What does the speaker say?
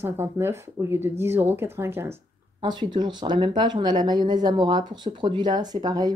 au lieu de 10,95 €. Ensuite, toujours sur la même page, on a la mayonnaise Amora. Pour ce produit-là, c'est pareil,